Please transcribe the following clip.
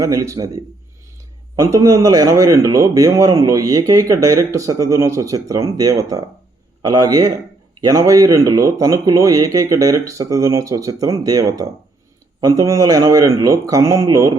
నిలిచినది. 1982లో భీమవరంలో ఏకైక డైరెక్ట్ శతదినోత్సవ చిత్రం దేవత. అలాగే 82లో తణుకులో ఏకైక డైరెక్ట్ శతదినోత్సవ చిత్రం దేవత. 1982లో ఖమ్మంలో